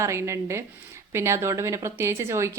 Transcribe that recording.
പറയുന്നുണ്ട്. പിന്നെ അതുകൊണ്ട് പിന്നെ പ്രത്യേകിച്ച് ചോദിക്കാൻ.